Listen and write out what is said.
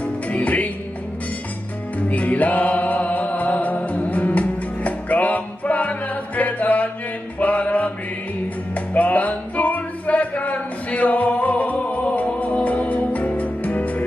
Tilín, tilán, campanas que tañen para mí tan dulce canción.